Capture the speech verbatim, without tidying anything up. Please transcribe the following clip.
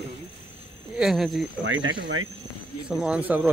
ये है जी वाइट है क्या? वाइट सामान सब।